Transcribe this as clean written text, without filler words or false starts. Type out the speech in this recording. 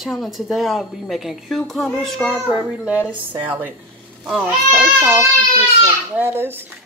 Channel. Today I'll be making cucumber strawberry lettuce salad. First off, you get some lettuce.